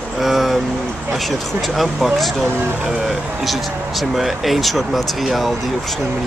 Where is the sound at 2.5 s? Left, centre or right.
Right.